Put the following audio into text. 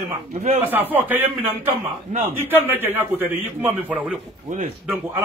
Ma. Parce que a fɔ k'a ye minɛ n kama. I kan na janya ko tɛ dɛ, i ye kuma min fɔla o le ko. Donc Ala.